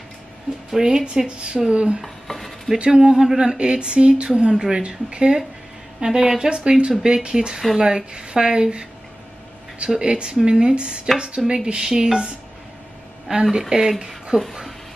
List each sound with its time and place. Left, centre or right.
0.8 s speech: centre
2.2 s dishes: centre
2.9 s speech: centre
9.9 s speech: right
13.3 s speech: centre